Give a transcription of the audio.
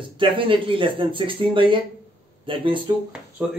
Definitely less than 16 by 8. That means 2. So